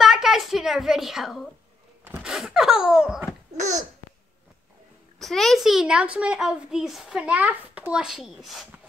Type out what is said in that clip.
Back guys to another video. Today's the announcement of these FNAF plushies.